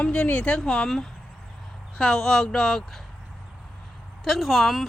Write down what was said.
มอยู่นี่ทั้งหอม ข้าวออกดอก ทั้งหอม